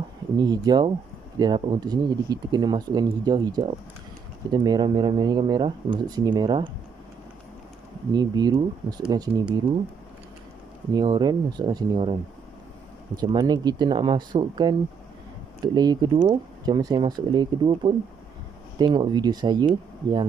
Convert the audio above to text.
Ini hijau, kita dapat bentuk sini. Jadi kita kena masukkan ni hijau, hijau. Kita merah, merah, merah, ni kan merah, masuk sini merah. Ni biru, masukkan sini biru. Ni orange, masukkan sini orange. Macam mana kita nak masukkan untuk layer kedua? Macam mana saya masuk layer kedua pun, tengok video saya yang